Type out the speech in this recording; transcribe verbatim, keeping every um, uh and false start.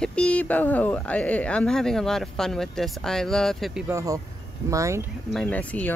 Hippie Boho. I, I'm having a lot of fun with this. I love Hippie Boho. Mind my messy yarn.